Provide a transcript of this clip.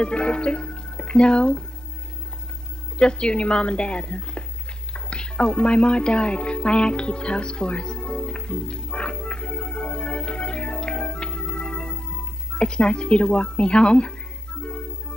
Or sisters? No. Just you and your mom and dad, huh? Oh, my ma died. My aunt keeps house for us. It's nice of you to walk me home.